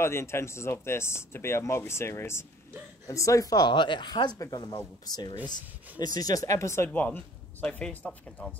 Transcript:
The intentions of this to be a multi-series, and so far it has become a multi-series. This is just episode 1. Sophie, stop fucking dancing.